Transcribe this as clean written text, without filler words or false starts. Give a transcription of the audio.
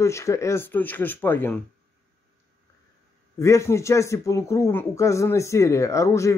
С. Шпагин. В верхней части полукругом указана серия. Оружие.